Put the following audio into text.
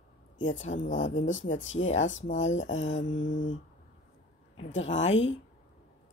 Jetzt haben wir, wir müssen jetzt hier erstmal 3.